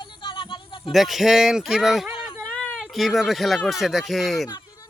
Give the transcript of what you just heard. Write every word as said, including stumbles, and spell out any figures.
দেখেন কিভাবে কিভাবে খেলা করছে দেখেন।